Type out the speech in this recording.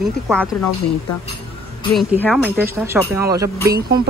R$ 24,90. Gente, realmente a Star Shopping é uma loja bem completa.